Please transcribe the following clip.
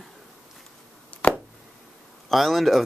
Island of